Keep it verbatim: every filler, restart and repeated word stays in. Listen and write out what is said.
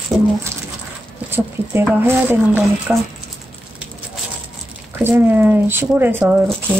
뭐 어차피 내가 해야 되는 거니까. 그전에는 시골에서 이렇게.